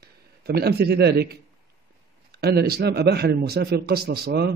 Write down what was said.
فمن أمثلة ذلك أن الإسلام أباح للمسافر قصر الصلاة.